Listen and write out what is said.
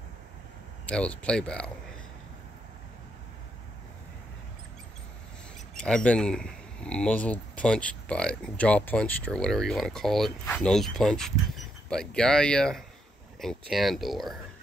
That was Playbao. I've been muzzle punched by, jaw punched, or whatever you want to call it, nose punched by Gaia and Candor.